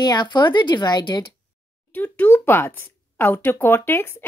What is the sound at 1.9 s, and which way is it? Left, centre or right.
Speech, left.